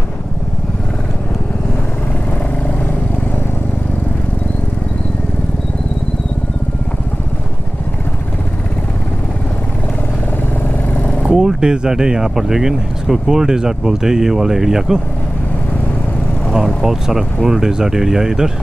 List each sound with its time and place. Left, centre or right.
10.9 s vehicle: left
11.3 s speech: centre
16.5 s speech: centre